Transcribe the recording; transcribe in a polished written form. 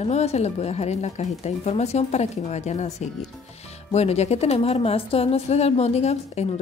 Nueva, se las voy a dejar en la cajita de información para que me vayan a seguir. Bueno, ya que tenemos armadas todas nuestras albóndigas, en un